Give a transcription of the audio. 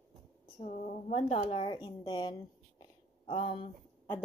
So, $1 and then a